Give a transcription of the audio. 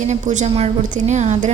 ಪೂಜೆ ಮಾಡಿಬಿಡ್ತೀನಿ. ಆದರೆ.